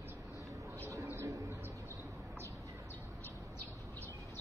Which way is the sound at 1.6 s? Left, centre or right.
Right.